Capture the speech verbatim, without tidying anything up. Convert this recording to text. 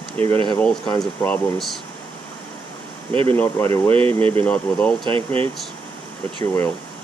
You're gonna have all kinds of problems. Maybe not right away, maybe not with all tank mates, but you will.